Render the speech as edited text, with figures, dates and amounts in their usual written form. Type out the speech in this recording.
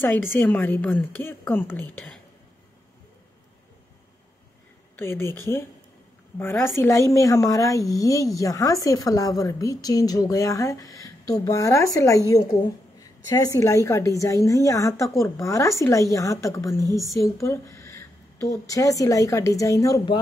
Side से हमारी बन के कंप्लीट है। तो ये देखिए 12 सिलाई में हमारा ये यहाँ से फ्लावर भी चेंज हो गया है। तो 12 सिलाइयों को 6 सिलाई का डिजाइन है यहाँ तक और 12 सिलाई यहाँ तक बनी है इससे ऊपर, तो 6 सिलाई का डिजाइन है और।